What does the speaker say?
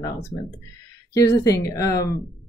Announcement. Here's the thing.